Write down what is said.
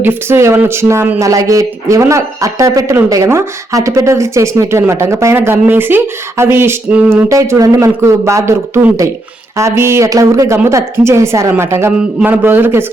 Gifts ఏమన్నా వచ్చినా అలాగే ఏమన్నా అట్టపెట్టెలు ఉంటాయి కదా, అట్టపెట్టెలు చేసినట్టు అనమాట. ఇంకా పైన గమ్మేసి అవి ఉంటాయి చూడండి, మనకు బాగా దొరుకుతూ ఉంటాయి. అవి అట్లా ఊరికే గమ్ముతో అతికించేసారనమాట. ఇంకా మన బ్లౌజులకు.